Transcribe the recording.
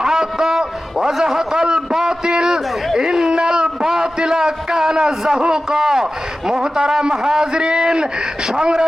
হক ওয়া যাহাকাল বাতিল ইন্নাল বাতিলা কানা যাহুকা। মুহতারাম হাজরিন, সংগ্রামী।